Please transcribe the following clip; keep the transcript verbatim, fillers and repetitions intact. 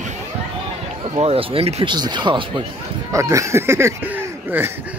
I've already asked for any pictures of cosplay. I did.